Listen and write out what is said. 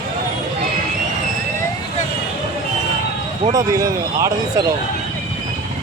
Photo తీయలేదు, ఆడ తీస్తారు.